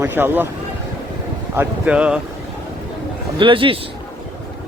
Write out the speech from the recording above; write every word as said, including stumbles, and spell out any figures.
Mashallah. At uh, Abdulaziz.